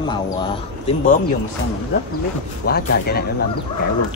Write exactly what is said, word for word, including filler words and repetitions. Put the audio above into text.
Màu uh, tím bướm vô mà sao mà nó rất không biết quá trời cây này nó lên bút kẹo luôn.